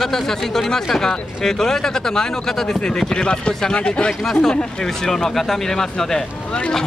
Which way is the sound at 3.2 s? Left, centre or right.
Left.